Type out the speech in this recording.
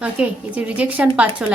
ওকে, এই যে রিজেকশন পাচ্ছ।